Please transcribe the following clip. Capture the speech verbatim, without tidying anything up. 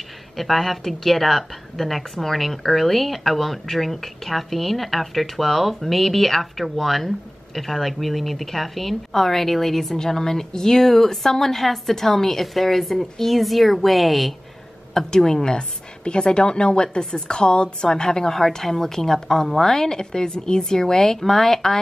If I have to get up the next morning early, I won't drink caffeine after twelve, maybe after one if I like really need the caffeine. Alrighty, ladies and gentlemen, you, someone has to tell me if there is an easier way of doing this, because I don't know what this is called, so I'm having a hard time looking up online if there's an easier way. My